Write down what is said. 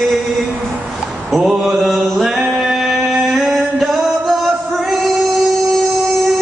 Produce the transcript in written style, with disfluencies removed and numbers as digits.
O'er the land of the free.